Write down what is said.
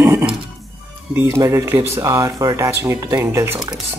These metal clips are for attaching it to the Intel sockets.